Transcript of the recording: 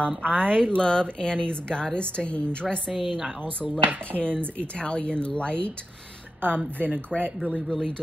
I love Annie's Goddess Tahin dressing. I also love Ken's Italian Light vinaigrette. Really, really